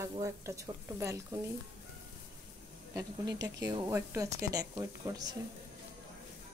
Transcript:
লাগোয়া একটা ছোট্ট ব্যালকনি, ব্যালকনিটাকে ও একটু আজকে ডেকোরেট করছে।